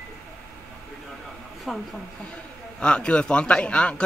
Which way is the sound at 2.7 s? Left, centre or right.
Centre.